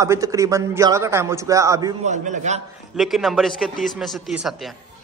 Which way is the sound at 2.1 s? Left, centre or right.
Right.